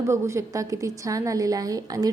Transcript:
बघू शकता किती छान आलेला आहे आणि.